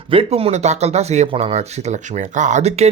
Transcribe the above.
வேட்புமனு தாக்கல் தான் செய்ய போனாங்க சீதாலட்சுமி அக்கா. அதுக்கே